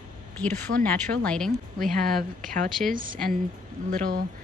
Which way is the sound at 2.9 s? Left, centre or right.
Right.